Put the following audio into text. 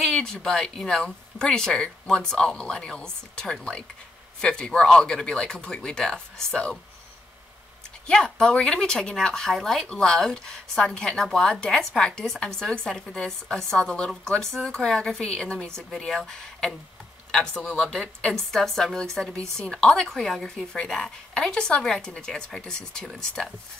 Age, but you know, I'm pretty sure once all millennials turn like 50, we're all gonna be like completely deaf. So yeah, but we're gonna be checking out Highlight Loved, Sankaetnabua dance practice. I'm so excited for this. I saw the little glimpses of the choreography in the music video and absolutely loved it and stuff, so I'm really excited to be seeing all the choreography for that. And I just love reacting to dance practices too and stuff.